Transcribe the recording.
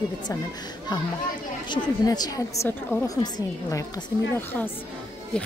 بالثمن. ها هما شوفوا البنات شحال، 9 الاورو 50. والله يبقى سميله رخاص.